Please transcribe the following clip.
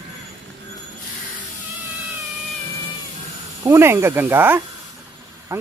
பூனை எங்க கங்கா?